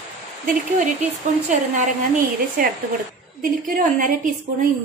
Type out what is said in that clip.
ഇതിലേക്ക് 1 ടീസ്പൂൺ ചെറുനാരങ്ങ നീര് ചേർത്ത് കൊടുക്കും. ഇതിലേക്ക് ഒരു 1.5 ടീസ്പൂൺ.